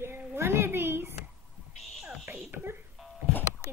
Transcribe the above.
One of these, a paper.